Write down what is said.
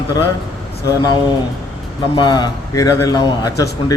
ನಂತರ ನಾವು ನಮ್ಮ ಏರಿಯಾದಲ್ಲಿ ನಾವು ಆಚರಿಸ್ಕೊಂಡಿವಿ.